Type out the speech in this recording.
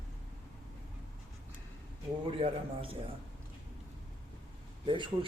Uğur yaramaz ya. 5 kuruş.